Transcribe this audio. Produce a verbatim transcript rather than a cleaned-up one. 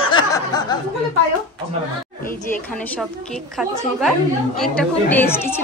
এই যে এখানে সব কেক খাচ্ছে এবার। কেকটা খুব টেস্টি ছিল।